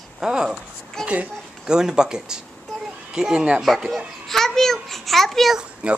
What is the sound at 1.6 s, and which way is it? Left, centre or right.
A child's voice, centre.